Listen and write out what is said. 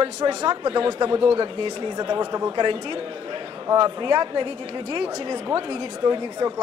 Большой шаг, потому что мы долго к ней шли из-за того, что был карантин. Приятно видеть людей через год, видеть, что у них все классно.